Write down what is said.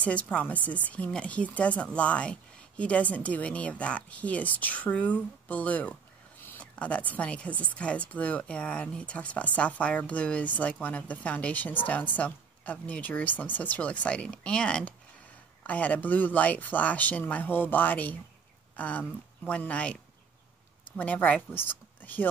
His promises. He doesn't lie. He doesn't do any of that. He is true blue. Oh, that's funny because the sky is blue, and he talks about sapphire blue is like one of the foundation stones of New Jerusalem. So it's real exciting. And I had a blue light flash in my whole body one night. Whenever I was healed.